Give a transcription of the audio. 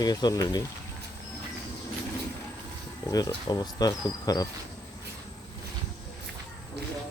গেছে অলরেডি, এদের অবস্থা খুব খারাপ।